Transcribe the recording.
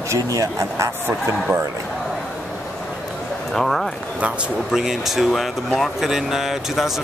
Virginia and African Burley. All right. That's what we'll bring into the market in 2000.